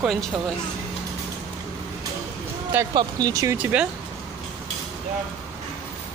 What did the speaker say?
Кончилось. Так, пап, ключи у тебя? Да.